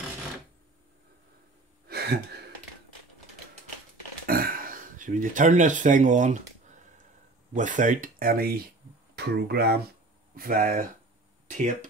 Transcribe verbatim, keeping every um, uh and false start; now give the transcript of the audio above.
So when you turn this thing on without any program via tape.